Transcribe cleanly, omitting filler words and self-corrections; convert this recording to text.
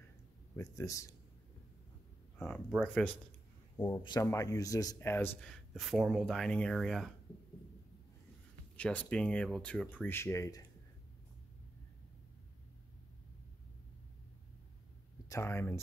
With this breakfast, or some might use this as the formal dining area. Just being able to appreciate the time and